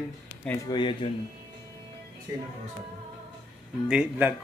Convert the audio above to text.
Ngayon si Kuya Jun. Sino kausap mo? Hindi, vlog.